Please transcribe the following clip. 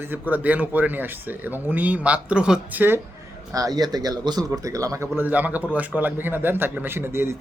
Receive করে দেন উপরে নিয়ে আসছে এবং উনি মাত্র হচ্ছে ইয়েতে গেল, গোসল করতে গেল। আমাকে বললো যে জামা কাপড় ওয়াশ করা লাগবে কিনা দেন, থাকলে মেশিনে দিয়ে দিচ্ছি।